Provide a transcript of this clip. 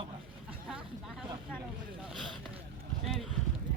சரி.